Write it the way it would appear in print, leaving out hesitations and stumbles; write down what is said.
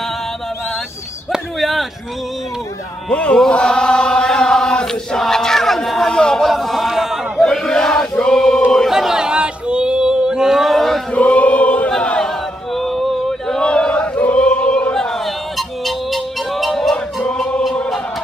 Abantu wena uyadlula. Uyazishaya. Wena uyadlula. Wena uyadlula.